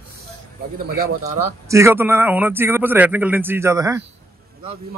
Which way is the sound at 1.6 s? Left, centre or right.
Centre.